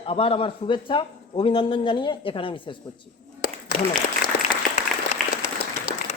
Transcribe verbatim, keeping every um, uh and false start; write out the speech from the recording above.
আবার আমার শুভেচ্ছা, অভিনন্দন জানিয়ে এখানে আমি শেষ করছি। ধন্যবাদ।